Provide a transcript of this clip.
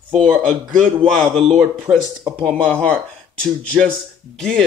For a good while, the Lord pressed upon my heart to just give.